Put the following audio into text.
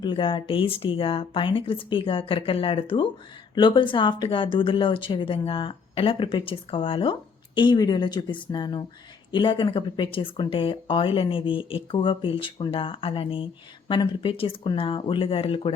సింపుల్గా, టేస్టీగా, పైన క్రిస్పీగా కరకరలాడుతూ లోపల సాఫ్ట్గా దూదుల్లో వచ్చే విధంగా ఎలా ప్రిపేర్ చేసుకోవాలో ఈ వీడియోలో చూపిస్తున్నాను. ఇలా కనుక ప్రిపేర్ చేసుకుంటే ఆయిల్ అనేది ఎక్కువగా పీల్చకుండా, అలానే మనం ప్రిపేర్ చేసుకున్న ఉల్లిగారెలు కూడా.